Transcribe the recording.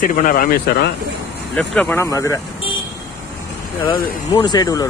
Side போனால் ராமேஸ்வரம், லெஃப்டில் போனால் மதுரை. அதாவது 3 சைடு உள்ள.